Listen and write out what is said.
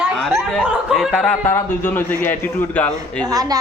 আর এই যে এই তারা দুইজন হইছে গিয়ে অ্যাটিটিউড গার্ল, এই যে।